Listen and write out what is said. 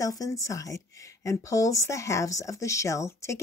Inside and pulls the halves of the shell together.